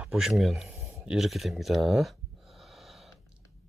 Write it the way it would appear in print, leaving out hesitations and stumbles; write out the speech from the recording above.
보시면 이렇게 됩니다.